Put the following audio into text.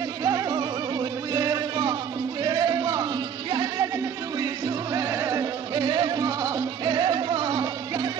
ويما ويما قاعدة.